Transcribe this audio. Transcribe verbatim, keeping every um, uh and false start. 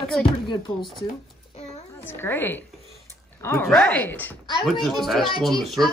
Got some pretty good pulls too. That's great. All right. Which is the best one, the circle?